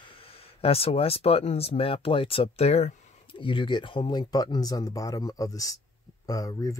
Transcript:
SOS buttons, map lights up there. You do get HomeLink buttons on the bottom of this rear.